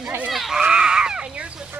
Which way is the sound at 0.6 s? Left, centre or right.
Centre.